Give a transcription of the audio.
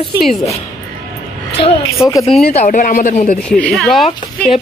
Caesar. ওকে, তুমি নিতে এবার আমাদের মধ্যে দেখি। রক।